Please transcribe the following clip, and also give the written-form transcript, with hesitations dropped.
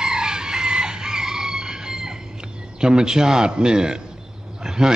ธรรมชาติเนี่ย ให